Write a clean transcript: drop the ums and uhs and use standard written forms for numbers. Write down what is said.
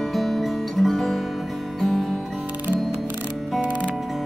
(no speech)